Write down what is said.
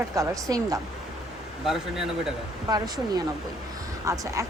Colour, same দাম। 1299 টাকা। 1299। আচ্ছা।